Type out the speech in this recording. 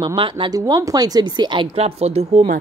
Mama, na the one point wey be say I grab for the whole matter.